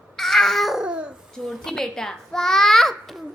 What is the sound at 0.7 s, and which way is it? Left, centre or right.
Babbling, right.